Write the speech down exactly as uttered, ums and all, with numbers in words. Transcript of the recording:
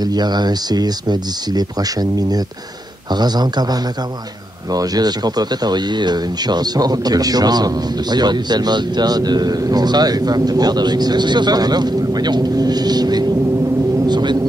Il y aura un séisme d'ici les prochaines minutes. Bon, Gilles, est-ce qu'on pourrait peut-être envoyer une chanson, quelque chose? On n'a pas tellement le temps de, de perdre avec ça. C'est ça, ça, là. Voyons.